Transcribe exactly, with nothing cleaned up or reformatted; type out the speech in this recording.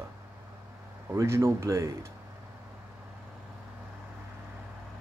Original Blade.